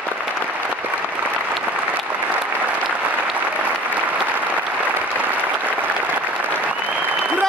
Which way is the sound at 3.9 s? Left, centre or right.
Right.